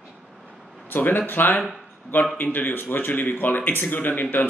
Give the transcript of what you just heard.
So when a client got introduced, virtually we call it executant in terms